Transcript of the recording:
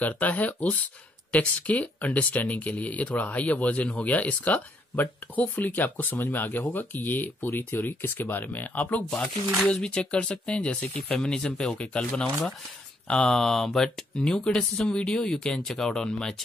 करता है उस टेक्स्ट के अंडरस्टैंडिंग के लिए। ये थोड़ा हाई वर्जन हो गया इसका, बट होपफुली कि आपको समझ में आ गया होगा कि ये पूरी थ्योरी किसके बारे में है। आप लोग बाकी वीडियोस भी चेक कर सकते हैं, जैसे कि फेमिनिज्म पे ओके कल बनाऊंगा, but new criticism video you can check out on my।